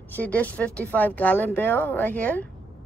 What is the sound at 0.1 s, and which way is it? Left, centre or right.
Speech, centre.